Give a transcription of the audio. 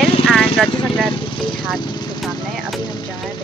And रज संक्रांति की हार्दिक शुभकामनाएं। अभी हम जा रहे